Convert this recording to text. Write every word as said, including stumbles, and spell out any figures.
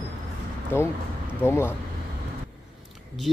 Então, vamos lá. Dia